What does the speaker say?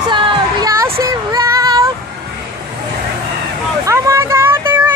So, do y'all see Ralph? Oh my God, there.